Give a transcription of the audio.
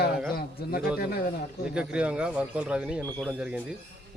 ఈరోజు ఏకగ్రీవంగా వర్కోల్ రవిని ఎన్నుకోవడం జరిగింది.